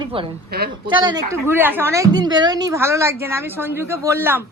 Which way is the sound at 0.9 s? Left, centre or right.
Centre.